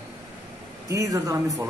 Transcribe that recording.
ती जर तर आमी फॉलो.